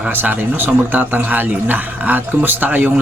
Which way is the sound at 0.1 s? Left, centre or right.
Right.